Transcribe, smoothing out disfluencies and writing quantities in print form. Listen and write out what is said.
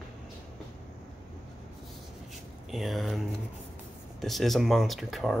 And this is a monster card.